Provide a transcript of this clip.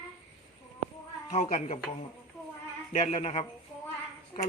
เท่ากันกับของ แดดแล้วนะครับ